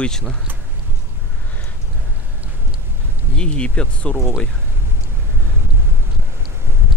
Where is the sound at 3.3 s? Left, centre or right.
Centre.